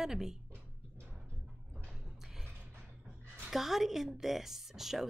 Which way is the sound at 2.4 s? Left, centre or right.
Right.